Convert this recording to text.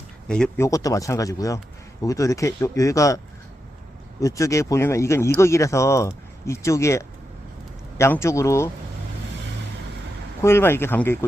예, 요것도 마찬가지고요. 여기도 이렇게 여기가 이쪽에 보면 이건 이극이라서 이쪽에 양쪽으로 코일만 이렇게 감겨 있고.